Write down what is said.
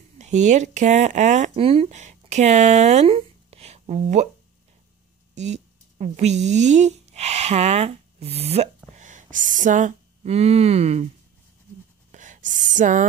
Here, can we have some.